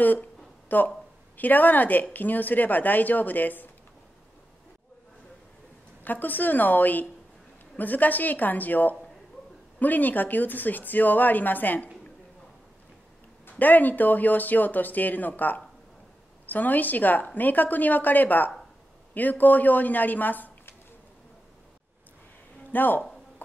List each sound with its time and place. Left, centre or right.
0.0 s speech: left
6.0 s speech: left
13.5 s speech: left
22.7 s speech: left